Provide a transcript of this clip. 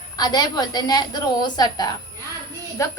അതേപോലെ തന്നെ ഇത് റോസ് ആട്ടാ. ഇതൊക്കെ.